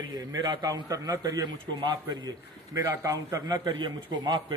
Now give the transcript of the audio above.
मेरा काउंटर न करिए, मुझको माफ करिए, मेरा काउंटर न करिए, मुझको माफ करिए।